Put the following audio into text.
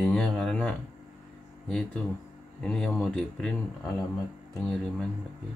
Karena yaitu ini yang mau di print alamat pengiriman, tapi.